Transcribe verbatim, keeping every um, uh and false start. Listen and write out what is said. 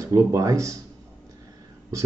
Globais. Você